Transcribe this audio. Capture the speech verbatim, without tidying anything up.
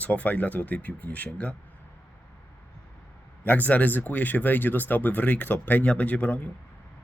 Cofa i dlatego tej piłki nie sięga? Jak zaryzykuje się, wejdzie, dostałby w ryj, kto Peña będzie bronił?